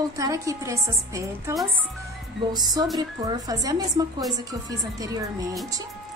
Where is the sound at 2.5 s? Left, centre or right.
Centre.